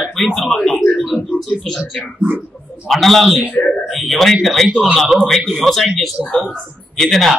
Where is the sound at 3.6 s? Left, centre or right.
Left.